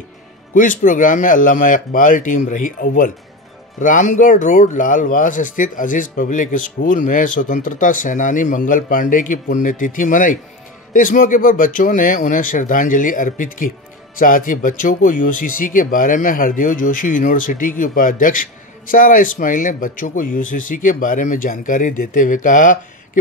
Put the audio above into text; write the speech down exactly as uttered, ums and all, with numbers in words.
Quiz programme में अल्लामा Iqbal team रही अव्वल। रामगढ़ रोड लालवास स्थित अजीज पब्लिक स्कूल में स्वतंत्रता सेनानी मंगल पांडे की पुण्यतिथि मनाई। इस मौके पर बच्चों ने उन्हें श्रद्धांजलि अर्पित की। साथ ही बच्चों को यूसीसी के बारे में हरदेव जोशी यूनिवर्सिटी की उपाध्यक्ष सारा इस्माइल ने बच्चों को यूसीसी के बारे में जानकारी देते हुए कहा कि।